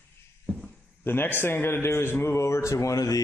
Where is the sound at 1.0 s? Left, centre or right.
Left.